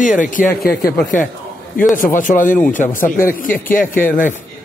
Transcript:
Dire chi è che perché io adesso faccio la denuncia per sapere chi è che.